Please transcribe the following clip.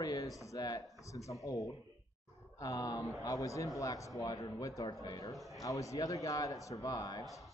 Is that since I'm old, I was in Black Squadron with Darth Vader. I was the other guy that survives.